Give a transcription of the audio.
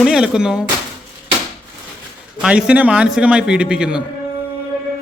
തുണി അലക്കുന്നു. ഐസിനെ മാനസികമായി പീഡിപ്പിക്കുന്നു.